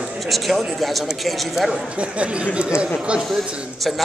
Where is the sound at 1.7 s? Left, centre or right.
Right.